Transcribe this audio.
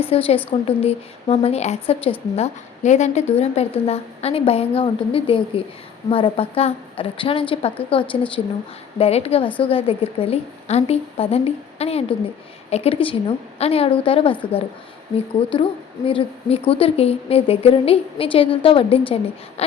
Receive చేసుకుంటుంది? మమ్మల్ని accept చేస్తుందా లేదంటే దూరం పెడుతుందా అని భయంగా ఉంటుంది దేవ్కి. మరోపక్క రక్ష నుంచి పక్కకు వచ్చిన చిన్ను డైరెక్ట్గా వసు గారి దగ్గరికి వెళ్ళి ఆంటీ పదండి అని అంటుంది. ఎక్కడికి చిన్ను అని అడుగుతారు వసు గారు. మీ కూతురికి మీ దగ్గరుండి మీ చేతులతో వడ్డించండి.